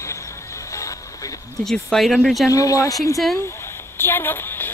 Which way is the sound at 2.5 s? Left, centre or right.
Left.